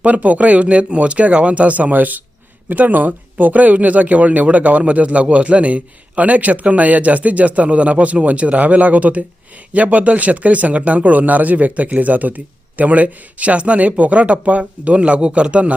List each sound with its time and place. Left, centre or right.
0.0 s a man's voice: right